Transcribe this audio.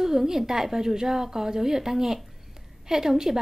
Xu hướng hiện tại và rủi ro có dấu hiệu tăng nhẹ. Hệ thống chỉ báo.